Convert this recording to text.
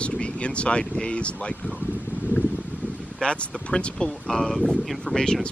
To be inside A's light cone. That's the principle of information.